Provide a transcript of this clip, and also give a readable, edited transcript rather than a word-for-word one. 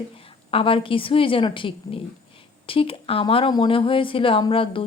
আবার কিছুই যেন ঠিক নেই। ঠিক আমারও মনে হয়েছিল আমরা।